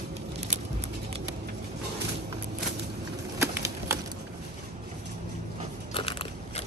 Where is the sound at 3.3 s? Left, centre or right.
Centre.